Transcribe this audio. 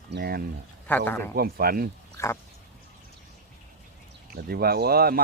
แม่น ถ้าตาม เป็นความฝัน ครับ แต่ที่ว่าโอ้ย